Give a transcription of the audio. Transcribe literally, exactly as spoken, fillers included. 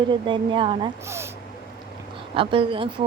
ഇത് തന്നെയാണ്. അപ്പോൾ.